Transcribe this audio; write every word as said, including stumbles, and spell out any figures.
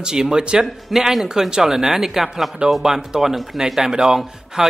ជាមើលជិតអ្នកអាចនឹងឃើញចលនានៃការផ្លាស់ប្ដូរបានផ្ទាល់នឹងភ្នែកតែម្ដងហើយ។